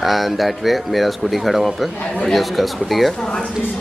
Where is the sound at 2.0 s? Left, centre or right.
Left.